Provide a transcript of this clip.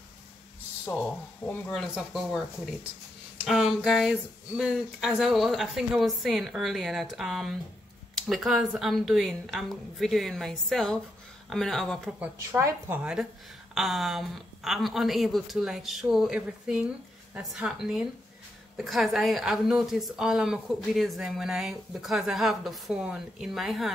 So homegirl is have to work with it. Guys, as I think I was saying earlier that because I'm videoing myself, I'm gonna have a proper tripod. I'm unable to like show everything that's happening because I've noticed all of my cook videos then because I have the phone in my hand.